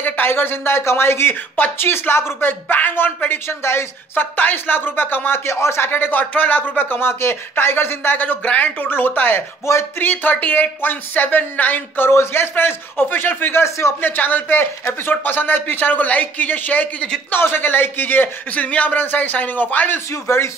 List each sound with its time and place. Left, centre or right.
0.0 s speech: left
3.4 s speech: left
5.4 s speech: left
5.9 s speech: left
12.1 s speech: left
13.7 s speech: left
14.0 s speech: left
17.3 s speech: left
18.5 s speech: left
20.1 s speech: left